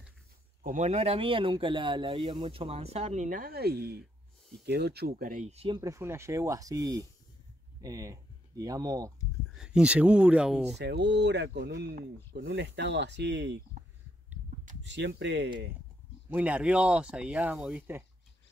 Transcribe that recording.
Como no era mía, nunca la había mucho mansar ni nada y quedó chúcara. Y siempre fue una yegua así, digamos, insegura o insegura, con un estado así, siempre muy nerviosa, digamos, ¿viste?